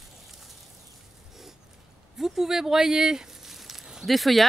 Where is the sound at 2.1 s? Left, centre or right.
Centre.